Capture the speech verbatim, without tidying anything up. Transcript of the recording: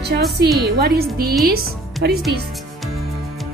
Chelsea, what is this? What is this?